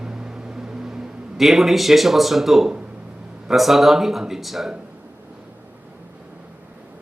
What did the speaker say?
దేవుని శేషవస్త్రంతో ప్రసాదాన్ని అందించారు.